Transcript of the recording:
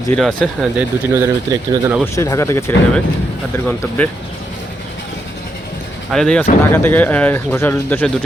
0 আছে। যে দুটি নৌযানের ভিতরে একটি নৌযান অবশ্যই ঢাকা থেকে ছেড়ে যাবে তাদের গন্তব্যে। আর এদিকে আজকে ঢাকা থেকে ঘোষার উদ্দেশ্যে দুটি।